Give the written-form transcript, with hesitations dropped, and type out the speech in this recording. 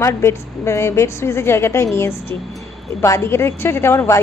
আমার বেড সুইচের জায়গাটায় নিয়ে এসেছি। বাঁদিকে দেখছো সেটা আমার।